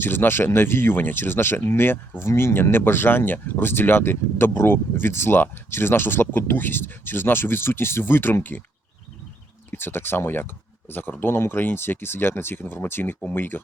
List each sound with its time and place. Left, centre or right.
0.0 s speech: left
9.7 s speech: left